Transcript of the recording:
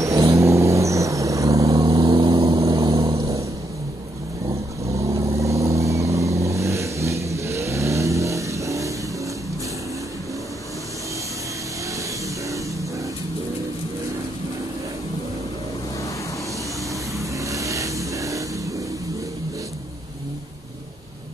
(no speech)